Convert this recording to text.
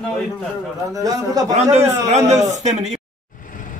Yani burada Randevu sistemini.